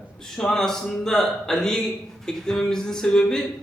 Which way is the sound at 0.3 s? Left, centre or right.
Centre.